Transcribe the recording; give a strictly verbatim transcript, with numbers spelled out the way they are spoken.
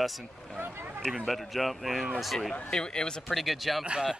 Dustin, uh, even better jump, man. It was sweet. It, it was a pretty good jump. Uh,